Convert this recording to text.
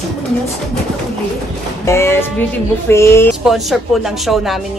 Munoz, nandito ulit. Yes, Beauty Buffet. Sponsor po ng show namin.